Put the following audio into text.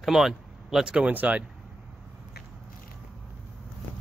Come on, let's go inside.